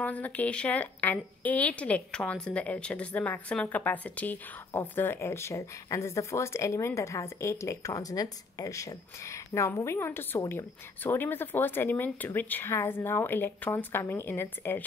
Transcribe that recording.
In the K shell and 8 electrons in the L shell. This is the maximum capacity of the L shell, and this is the first element that has 8 electrons in its L shell. Now moving on to sodium. Sodium is the first element which has now electrons coming in its L